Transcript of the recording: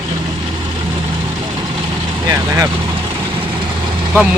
เนี่ยนะครับ ความ